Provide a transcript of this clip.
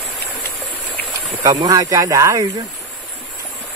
Cầm có hai chai đá đi chứ.